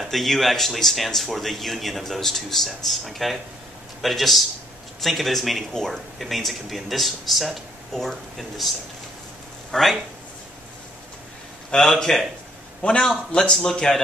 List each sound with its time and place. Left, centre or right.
0.0 s speech: centre
11.7 s a man's voice: centre